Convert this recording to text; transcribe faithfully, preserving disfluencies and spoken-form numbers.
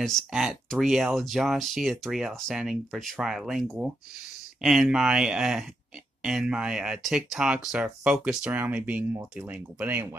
It's at three L Joshy, the three L standing for trilingual. And my uh, and my uh, TikToks are focused around me being multilingual. But anyway.